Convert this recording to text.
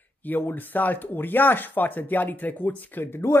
E un salt uriaș față de anii trecuți, când nu